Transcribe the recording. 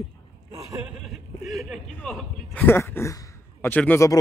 Я кинул, Очередной заброс.